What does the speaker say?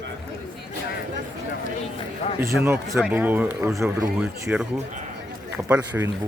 Жінок це було вже в другу чергу. По-перше, він був.